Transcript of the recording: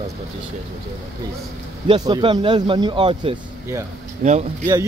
T-shirt, whatever, please. Yes, so family, that is my new artist. Yeah. You know? Yeah.